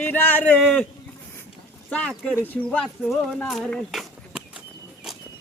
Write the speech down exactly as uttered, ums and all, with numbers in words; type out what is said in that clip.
रे साखर शिवाच होणार.